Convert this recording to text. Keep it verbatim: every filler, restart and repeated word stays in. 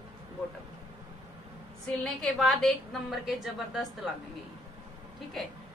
Bottom. सिलने के बाद एक नंबर के जबरदस्त लगेंगे, ठीक है।